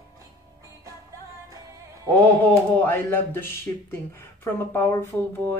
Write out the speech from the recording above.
Oh, ho, ho, I love the shifting from a powerful voice.